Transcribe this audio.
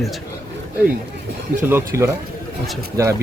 এই কিছু লোক ছিল না। আচ্ছা। যারা।